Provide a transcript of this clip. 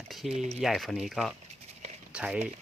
ที่ใหญ่กว่านี้ก็ ใช้